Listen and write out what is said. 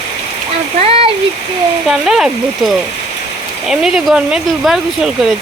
ঠান্ডা লাগবো তো, এমনিতে গরমে দুবার গোসল করেছে।